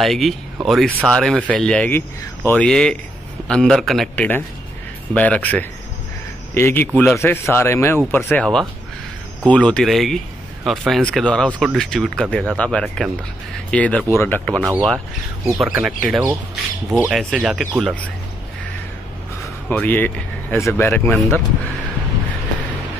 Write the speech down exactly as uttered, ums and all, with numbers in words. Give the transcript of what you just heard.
आएगी और इस सारे में फैल जाएगी। और ये अंदर कनेक्टेड है बैरक से, एक ही कूलर से सारे में ऊपर से हवा कूल होती रहेगी और फैंस के द्वारा उसको डिस्ट्रीब्यूट कर दिया जाता है बैरक के अंदर। ये इधर पूरा डक्ट बना हुआ है, ऊपर कनेक्टेड है वो वो ऐसे जाके कूलर से, और ये ऐसे बैरक में अंदर।